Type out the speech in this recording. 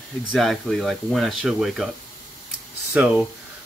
Exactly like when I should wake up. So.